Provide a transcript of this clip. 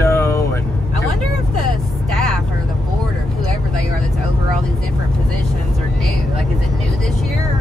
And I wonder if the staff or the board or whoever they are that's over all these different positions are new. Like, is it new this year?